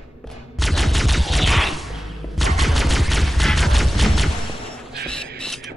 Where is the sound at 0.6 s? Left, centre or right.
Centre.